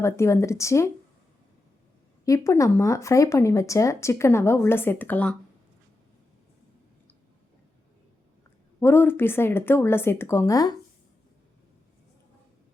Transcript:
வற்றி வந்துடுச்சு. இப்போ நம்ம ஃப்ரை பண்ணி வச்ச சிக்கனவை உள்ளே சேர்த்துக்கலாம். ஒரு ஒரு பீஸை எடுத்து உள்ளே சேர்த்துக்கோங்க.